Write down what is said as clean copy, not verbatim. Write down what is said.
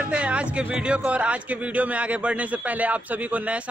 करते हैं आज के वीडियो को, और आज के वीडियो में आगे बढ़ने से पहले आप सभी को नए।